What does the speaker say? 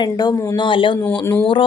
രണ്ടോ മൂന്നോ അല്ലോ നൂറോ.